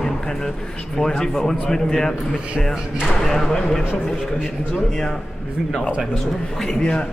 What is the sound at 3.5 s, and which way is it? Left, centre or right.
A man's voice, centre.